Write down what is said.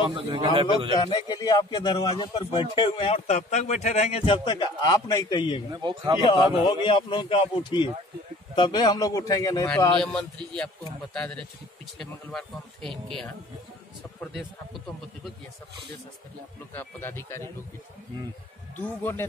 हम लोग कहने के लिए आपके दरवाजे पर बैठे हुए हैं और तब तक बैठे रहेंगे जब तक आप नहीं कहिएगा कि अब हो गया आप लोगों का, आप उठिए, तभी हम लोग उठेंगे, नहीं तो। माननीय मंत्री जी आपको हम बता दे रहे हैं, चूंकि पिछले मंगलवार को हम थे इनके यहाँ, सब प्रदेश आपको तो हम बतेबे किए, सब प्रदेश स्तरीय आप लोग का पदाधिकारी लोग भी थे। दू गो।